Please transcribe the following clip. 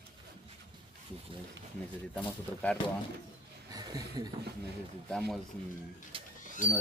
Sí, pues, necesitamos otro carro, ¿eh? Necesitamos uno.